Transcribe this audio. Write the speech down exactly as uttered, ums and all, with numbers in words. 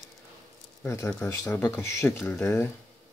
Evet arkadaşlar, bakın şu şekilde.